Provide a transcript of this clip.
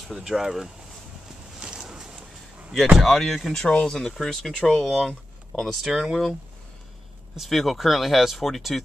For the driver. You got your audio controls and the cruise control along on the steering wheel. This vehicle currently has 42.